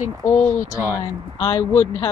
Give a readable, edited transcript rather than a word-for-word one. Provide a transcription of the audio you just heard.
All the time. Right. I would have.